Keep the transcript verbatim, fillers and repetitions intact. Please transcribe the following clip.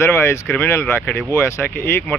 Otherwise criminal record है वो ऐसा है कि एक।